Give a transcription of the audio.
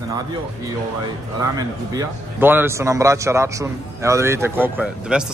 Iznenadio i ovaj ramen ubija. Doneli su nam braća račun, evo da vidite koliko je,